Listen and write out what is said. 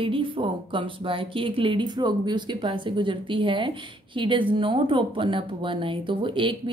Lady frog comes by, कि एक lady frog भी उसके पास से गुजरती है। He does not open up one eye, तो वो एक भी